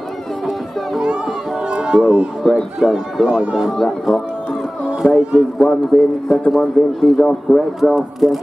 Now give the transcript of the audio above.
Whoa, Greg's going flying down to that pot. Sage is one's in, second one's in, she's off, Greg's off, Jess.